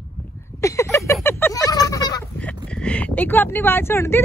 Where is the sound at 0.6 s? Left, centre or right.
Centre.